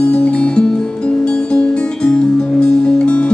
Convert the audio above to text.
(no speech)